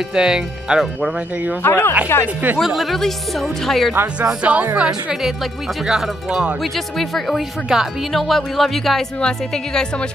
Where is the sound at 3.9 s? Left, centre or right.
Right.